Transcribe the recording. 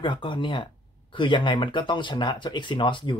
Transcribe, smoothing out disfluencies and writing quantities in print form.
Dragon เนี่ย คือยังไงมันก็ต้องชนะเจ้า Exynos อยู่